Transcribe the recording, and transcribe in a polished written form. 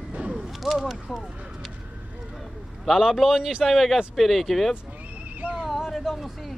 La blond nici n-ai mai găsit pereche, vezi? Da, are domnul.